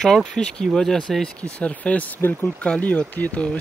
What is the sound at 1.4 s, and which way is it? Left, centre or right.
Speech, centre.